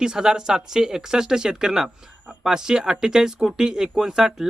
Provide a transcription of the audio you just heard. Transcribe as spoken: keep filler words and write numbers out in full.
तीस हजार सातशे एकसष्ट शेतकऱ्यांना पाचशे अठ्ठेचाळीस कोटी एकोणसाठ.